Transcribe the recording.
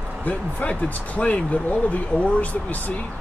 That in fact, it's claimed that all of the ores that we see